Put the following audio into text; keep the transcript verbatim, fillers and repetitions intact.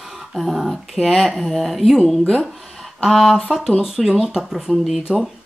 eh, che è eh, Jung, ha fatto uno studio molto approfondito.